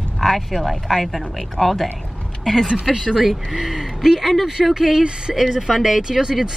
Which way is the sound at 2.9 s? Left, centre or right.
Centre.